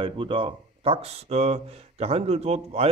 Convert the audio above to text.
Wo der DAX gehandelt wird, weil